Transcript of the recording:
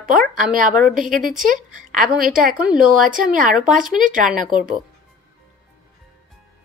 পর আমি আবারও ঢেকে দিচ্ছি এবং এটা এখন লো আছে, আমি আরও 5 মিনিট রান্না করব।